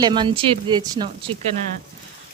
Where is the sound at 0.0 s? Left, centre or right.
Centre.